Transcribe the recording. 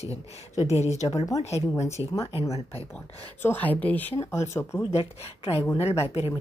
So there is double bond having one sigma and one pi bond. So hybridization also proves that trigonal bipyramidal.